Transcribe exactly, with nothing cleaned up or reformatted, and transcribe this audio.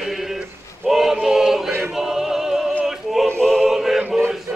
Помолимось, помолимось.